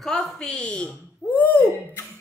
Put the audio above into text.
Coffee. Woo!